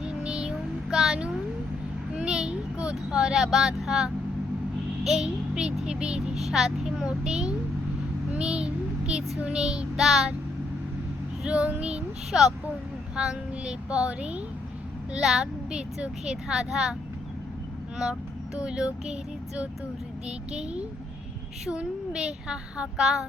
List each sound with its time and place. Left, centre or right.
0.0 s child singing: centre
2.1 s vehicle: centre
5.0 s speech: centre
8.3 s child singing: centre
9.4 s speech: centre
11.4 s speech: centre
17.9 s speech: centre